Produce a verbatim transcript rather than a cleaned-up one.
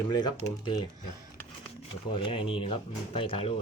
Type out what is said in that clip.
เลยครับผมเทเดี๋ยว พอแค่นี้นะครับไปทาโร่